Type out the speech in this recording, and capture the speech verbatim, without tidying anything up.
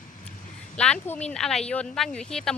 ร้านภูมินอะไหล่ยนต์ตั้งอยู่ที่ตำ